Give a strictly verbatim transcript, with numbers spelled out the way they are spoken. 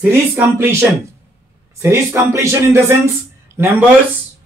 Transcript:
Series completion. Series completion in the sense numbers.